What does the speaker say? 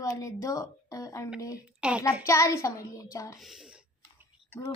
वाले दो अंडे, मतलब चार ही समझ लिए, चार।